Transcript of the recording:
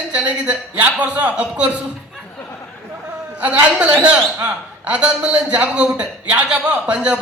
ಚೆನ್ನಾಗಿದೆ. ಯಾವ course? Up course. ಅದಾದ್ಮೇಲೆ ಅಣ್ಣ, ಅದಾದ್ಮೇಲೆ ನಾನು ಜಾಬ್ಗೆ ಹೋಗ್ಬಿಟ್ಟೆ. ಯಾವ ಜಾಬು? ಪಂಜಾಬ್.